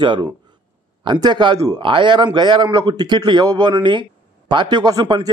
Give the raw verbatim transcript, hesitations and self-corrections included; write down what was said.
అంతేకాదు, ఆయారం గయారంలకు టికెట్లు ఇవ్వబోనని, పార్టీ కోసం పనిచే